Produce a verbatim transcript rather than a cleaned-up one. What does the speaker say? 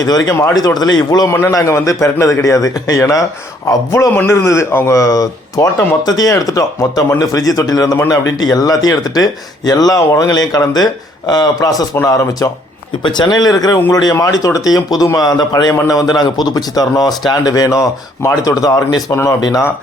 இது வரைக்கும் மாடி தோட்டத்தில் இவ்வளோ மண்ணை நாங்கள் வந்து பெரட்டினது கிடையாது. ஏன்னா அவ்வளோ மண் இருந்தது. அவங்க தோட்டம் மொத்தத்தையும் எடுத்துட்டோம். மொத்த மண், ஃப்ரிட்ஜு தொட்டியில் இருந்த மண் அப்படின்ட்டு எல்லாத்தையும் எடுத்துகிட்டு எல்லா உரங்களையும் கலந்து ப்ராசஸ் பண்ண ஆரம்பித்தோம். இப்போ சென்னையில் இருக்கிற உங்களுடைய மாடி தோட்டத்தையும் புது ம அந்த பழைய மண்ணை வந்து நாங்கள் புதுப்பிச்சு தரணும், ஸ்டாண்டு வேணும், மாடி தோட்டத்தை ஆர்கனைஸ் பண்ணணும் அப்படின்னா.